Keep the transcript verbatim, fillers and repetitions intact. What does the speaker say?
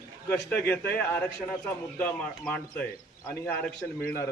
कष्ट घेत आहे, आरक्षणाचा मुद्दा मा- मांडतंय आणि हे आरक्षण मिळणार.